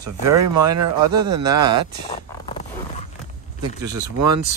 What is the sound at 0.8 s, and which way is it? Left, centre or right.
Speech, right.